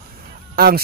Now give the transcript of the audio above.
Ang